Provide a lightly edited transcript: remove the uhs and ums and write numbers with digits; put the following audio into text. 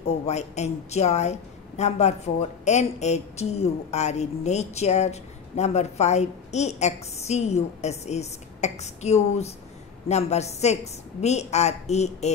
Y, enjoy. Number 4, NATURE, nature. Number 5, EXCUSE, excuse. Number 6, BREATHE,